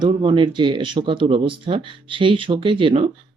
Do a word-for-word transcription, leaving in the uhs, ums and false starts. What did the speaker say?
মনের যে শোকাতুর অবস্থা, সেই শোকে যেন।